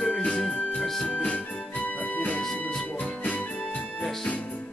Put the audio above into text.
There is he person me that he that is in this world. Yes.